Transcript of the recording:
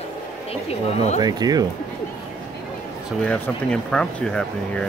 Thank you. Well, no, thank you. So we have something impromptu happening here.